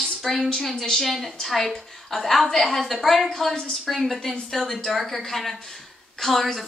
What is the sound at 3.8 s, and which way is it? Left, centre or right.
A woman's voice, centre.